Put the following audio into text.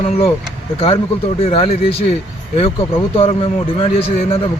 కార్మికులతోటి rally తీసి ఏ యొక్క ప్రభుత్వాలకు మేము డిమాండ్ చేసేది ఏంటంటే.